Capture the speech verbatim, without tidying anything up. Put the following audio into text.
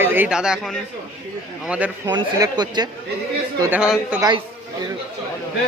এই দাদা এখন আমাদের ফোন সিলেক্ট করছে। তো দেখো, তো গাইস।